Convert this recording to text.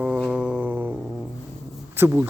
цибульку.